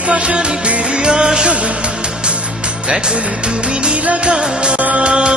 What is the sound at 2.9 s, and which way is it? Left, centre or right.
Music, right.